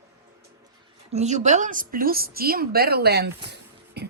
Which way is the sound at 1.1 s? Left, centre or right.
Centre.